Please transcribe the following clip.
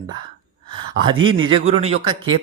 అది నిజగురుని యొక్క.